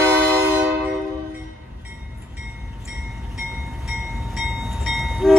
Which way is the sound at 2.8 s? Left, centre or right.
Centre.